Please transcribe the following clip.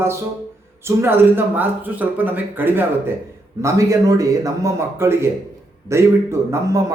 Loss. ಸುಮ್ಮನೆ ಅದರಿಂದ marks ಸ್ವಲ್ಪ ನಮಗೆ ಕಡಿಮೆ ಆಗುತ್ತೆ. ನಮಗೆ ನೋಡಿ, ನಮ್ಮ ಮಕ್ಕಳಿಗೆ ದಯವಿಟ್ಟು ನಮ್ಮ.